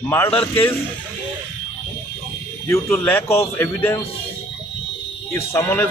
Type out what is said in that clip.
Murder case, due to lack of evidence, if someone has